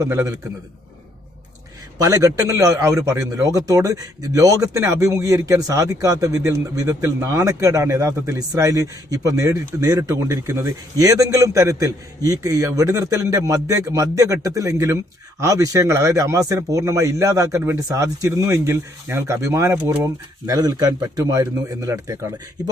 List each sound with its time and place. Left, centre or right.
0.0 s a man's voice: centre
2.0 s a man's voice: centre